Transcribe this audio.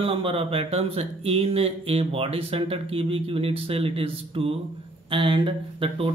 Number of atoms in a body centered cubic unit cell, it is 2, and the total